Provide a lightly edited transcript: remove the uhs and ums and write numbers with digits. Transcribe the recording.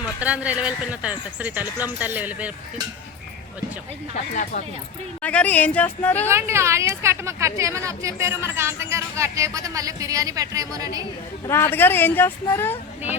ఉత్తరాంధ్ర ఎలవెల్పిన శ్రీ తలుపులమ్మ తల్లి వెలిపేకి వచ్చాం. గారు ఏం చేస్తున్నారు? ఇదిగోండి, ఆడియన్స్ కట్ చేయమని అప్పు చెప్పారు. మన కాంతం గారు కట్ చేయకపోతే మళ్ళీ బిర్యానీ పెట్టరేమోనని. రాధ గారు ఏం చేస్తున్నారు?